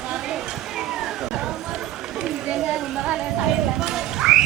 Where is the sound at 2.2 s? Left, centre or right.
Right.